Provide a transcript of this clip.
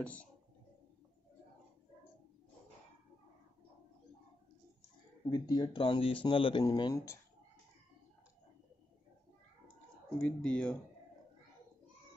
With the transitional arrangement, with the